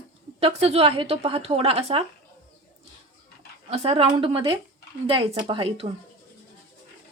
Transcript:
Tux जो आहे तो पहा थोडा असा असा राऊंडमध्ये द्यायचा पहा इथून.